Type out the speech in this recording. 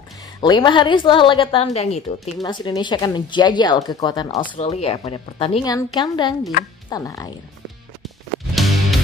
5 hari setelah laga tandang itu, Timnas Indonesia akan menjajal kekuatan Australia pada pertandingan kandang di tanah air.